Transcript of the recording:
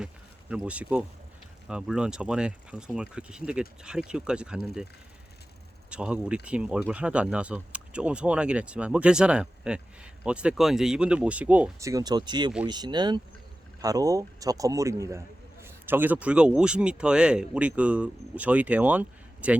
모시고 물론 저번에 방송을 그렇게 힘들게 하르키우까지 갔는데 저하고 우리 팀 얼굴 하나도 안 나와서 조금 서운하긴 했지만 뭐 괜찮아요. 예. 어찌됐건 이제 이분들 모시고 지금 저 뒤에 보이시는 바로 저 건물입니다. 저기서 불과 50m에 우리 그 저희 대원.